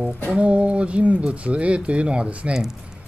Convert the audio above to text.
この人物 A というのはですね、